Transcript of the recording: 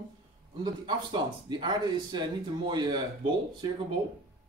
Omdat die afstand, die aarde is niet een mooie bol, cirkelbol.